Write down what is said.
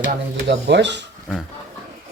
Running 2 দাঁত বয়স। হ্যাঁ।